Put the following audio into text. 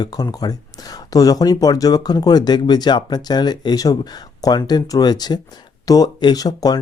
করে। তো যখনই পর্যবেক্ষণ করে দেখবে যে আপনার চ্যানেলে এইসব কন্টেন্ট রয়েছে, তো এইসব।